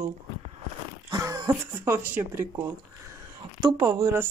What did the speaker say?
Это вообще прикол. Тупо вырос.